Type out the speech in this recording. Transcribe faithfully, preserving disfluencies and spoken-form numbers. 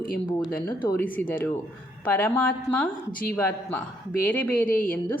ಎಂಬುದನ್ನು ತೋರಿಸಿದರು. ಪರಮಾತ್ಮ ಜೀವಾತ್ಮ ಬೇರೆ ಬೇರೆ ಎಂದು.